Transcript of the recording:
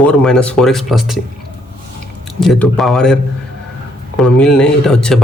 4 minus 4x plus 3। যেহেতু পাওয়ারের কোনো মিল নেই, এটা হচ্ছে।